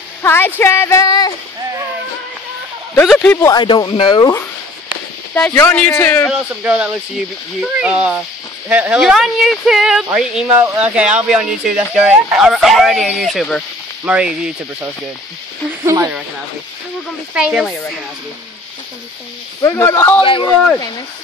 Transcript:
Hi, Trevor. Hey. Those are people I don't know. That's You're on YouTube. Hello, some girl that looks you. Hello. You're on YouTube. Are you emo? Okay, I'll be on YouTube. That's great. I'm already a YouTuber. I'm already a YouTuber, so it's good. Somebody recognize me. We're gonna be famous. Family recognize me. We're going to Hollywood. Yeah, famous.